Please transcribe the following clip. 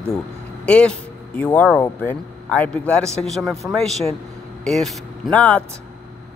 Do. If you are open, I'd be glad to send you some information. If not,